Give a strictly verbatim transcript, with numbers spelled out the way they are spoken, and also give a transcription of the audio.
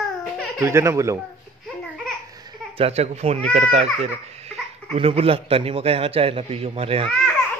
तुझे ना बुलाऊं? चाचा को फोन नहीं करता आज तेरे, उन्हें बुलाता नहीं। मैं कहा यहाँ चाय ना पियो हमारे यहाँ।